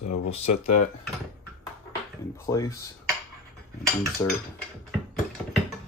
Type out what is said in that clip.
So we'll set that in place and insert.